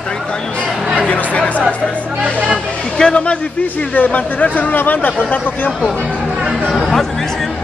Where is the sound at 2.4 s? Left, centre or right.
Left.